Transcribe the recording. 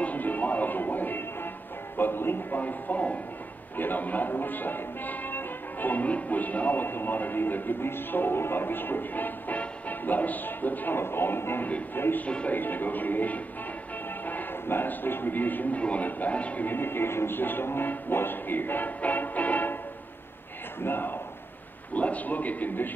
Thousands of miles away, but linked by phone in a matter of seconds. For meat was now a commodity that could be sold by description. Thus, the telephone ended face-to-face negotiation. Mass distribution through an advanced communication system was here. Now, let's look at conditions.